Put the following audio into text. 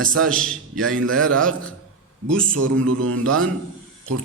Mesaj yayınlayarak bu sorumluluğundan.